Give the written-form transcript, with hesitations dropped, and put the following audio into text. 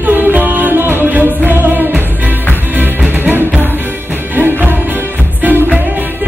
Tu mano jausmus. Genta, genta, skubėti.